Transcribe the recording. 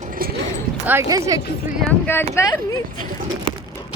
Arkadaşlar kusacağım galiba.